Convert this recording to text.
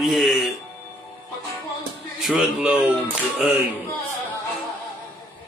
We had truckloads of onions.